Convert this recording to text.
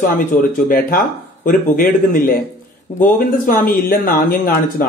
സ്വാമി ചോദിച്ചു, ബേഠ, ഒരു പുകയെടുക്കുന്നില്ലേ? ഗോവിന്ദസ്വാമി ഇല്ലെന്ന് ആംഗ്യം കാണിച്ചു.